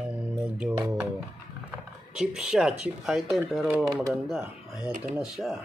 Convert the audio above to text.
Medyo cheap siya, cheap item pero maganda. Ay, ito na siya.